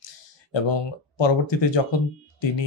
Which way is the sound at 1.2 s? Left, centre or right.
Left.